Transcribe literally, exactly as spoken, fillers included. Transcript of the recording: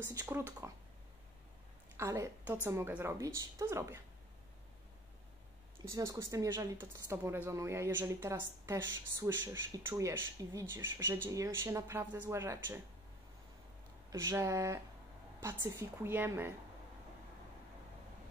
Dosyć krótko. Ale to, co mogę zrobić, to zrobię. W związku z tym, jeżeli to z Tobą rezonuje, jeżeli teraz też słyszysz i czujesz i widzisz, że dzieją się naprawdę złe rzeczy, że pacyfikujemy.